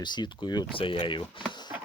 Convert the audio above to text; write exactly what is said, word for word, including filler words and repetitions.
Сіткою цією.